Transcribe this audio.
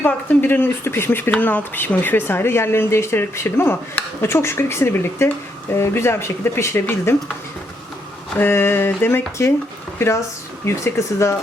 Baktım birinin üstü pişmiş, birinin altı pişmemiş vesaire. Yerlerini değiştirerek pişirdim ama çok şükür ikisini birlikte güzel bir şekilde pişirebildim. Demek ki biraz yüksek ısıda.